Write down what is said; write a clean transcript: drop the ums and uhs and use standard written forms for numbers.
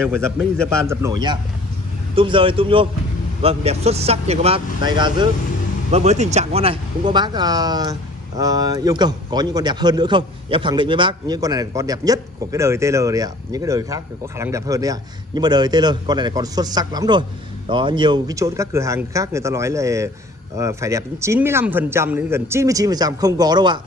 Đều phải dập made in Japan, dập nổi nhá. Tum rời, tum nhôm. Vâng, đẹp xuất sắc nha các bác, tay ga giữ. Vâng, với tình trạng con này cũng có bác yêu cầu có những con đẹp hơn nữa không? Em khẳng định với bác những con này là con đẹp nhất của cái đời TL này ạ. Những cái đời khác thì có khả năng đẹp hơn đấy ạ. Nhưng mà đời TL con này là con xuất sắc lắm rồi. Đó, nhiều cái chỗ các cửa hàng khác người ta nói là phải đẹp đến 95% đến gần 99%, không có đâu ạ.